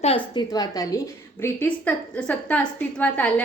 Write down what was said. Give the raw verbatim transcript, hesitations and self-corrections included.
अस्तित्वात आली. ब्रिटिश सत्ता अस्तित्वात आल्या.